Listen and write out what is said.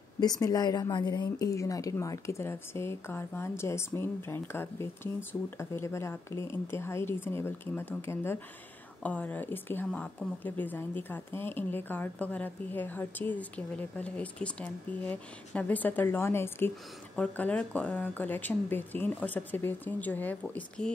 बिस्मिल्लाहिर्रहमानिर्रहीम। ई United mart की तरफ से कारवान जैस्मीन ब्रांड का बेहतरीन सूट अवेलेबल है आपके लिए इंतहाई रीज़नेबल कीमतों के अंदर। और इसके हम आपको मुख्तलिफ डिज़ाइन दिखाते हैं। इनले कार्ड वगैरह भी है, हर चीज़ इसकी अवेलेबल है। इसकी स्टैम्प भी है, 90-70 लॉन है इसकी। और कलर कलेक्शन बेहतरीन और सबसे बेहतरीन जो है वो इसकी।